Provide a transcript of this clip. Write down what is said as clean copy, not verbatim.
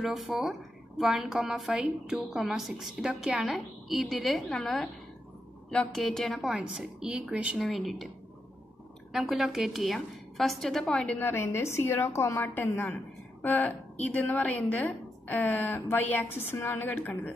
4, 1, 5, 2, 6. ഇതൊക്കെയാണ് ഇതിൽ നമ്മൾ ലൊക്കേറ്റ് ചെയ്യുന്ന പോയിൻറ്റ്സ്. ഈ ഇക്വേഷന് വേണ്ടിയിട്ട് നമുക്ക് ലൊക്കേറ്റ് ചെയ്യാം. ഫസ്റ്റത്തെ പോയിന്റ് എന്ന് പറയുന്നത് 0, 10 ആണ്. അപ്പോൾ ഇതെന്ന് പറയുന്നത് വൈ ആക്സിസ് എന്നാണ് കിടക്കുന്നത്.